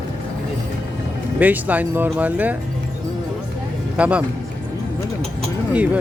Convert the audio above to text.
Baseline normalde. Tamam. İyi böyle.